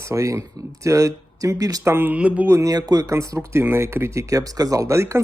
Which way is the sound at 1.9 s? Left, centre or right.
Right.